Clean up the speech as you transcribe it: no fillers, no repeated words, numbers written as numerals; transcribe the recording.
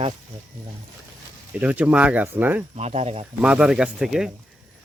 এটা হচ্ছে মা গাছ না? মাদার গাছ। মাদার গাছ থেকে।